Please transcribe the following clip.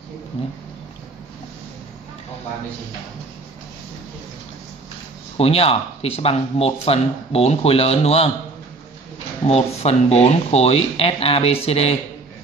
Khối nhỏ thì sẽ bằng 1/4 khối lớn đúng không? 1/4 khối SABCD.